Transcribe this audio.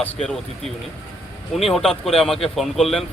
আজকের অতিথি উনি হঠাৎ করে আমাকে ফোন করলেন।